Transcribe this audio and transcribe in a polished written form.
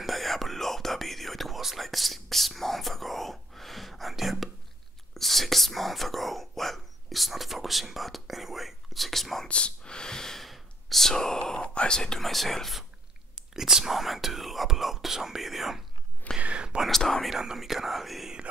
And I upload a video, it was like 6 months ago. And yep, 6 months ago. Well, it's not focusing, but anyway, 6 months. So I said to myself, it's moment to upload some video. Bueno, estaba mirando mi canal y la